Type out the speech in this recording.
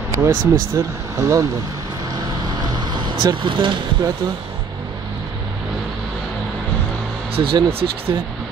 Уестминстър, Лондон. Църквата, в която се женят всичките.